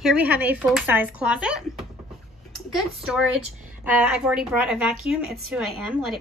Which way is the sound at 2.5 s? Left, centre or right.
Centre.